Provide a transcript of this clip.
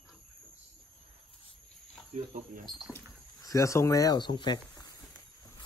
เสือตกเนี่ย เสือทรงแล้วทรงแฟก